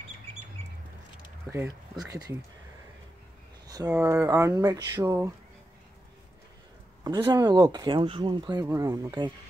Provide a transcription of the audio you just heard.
Okay, let's continue. So, I'll make sure. I'm just having a look, okay? I just want to play around, okay?